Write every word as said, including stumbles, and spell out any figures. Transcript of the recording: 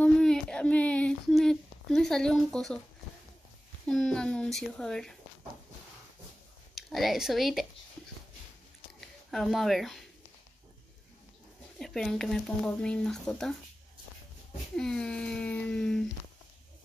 Me, me, me, me salió un coso. Un anuncio, a ver. Ahora, subite. Vamos a ver. Esperen que me pongo mi mascota. Eh...